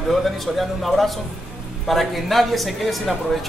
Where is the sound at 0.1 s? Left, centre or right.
Centre.